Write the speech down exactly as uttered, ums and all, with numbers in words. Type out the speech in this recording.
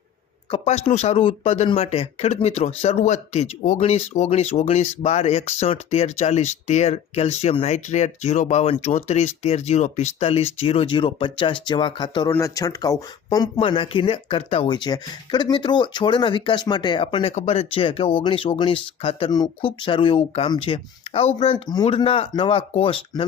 કપાસનું સારું ઉત્પાદન માટે ખેડૂત મિત્રો શરૂઆતથી જ ઓગણીસ ઓગણીસ ઓગણીસ, બાર એકસઠ, તેર ચાલીસ તેર, calcium nitrate, zero બાવન ચોત્રીસ, તેર જીરો પિસ્તાલીસ, જીરો જીરો પચાસ જેવા ખાતરોના છંટકાવ પંપમાં નાખીને કરતા હોય છે. ખેડૂત મિત્રો, છોડના વિકાસ માટે આપણને ખબર જ છે કે ઓગણીસ ઓગણીસ ખાતરનું ખૂબ સારું એવું કામ છે. આ ઉપરાંત મૂળના નવા કોષ.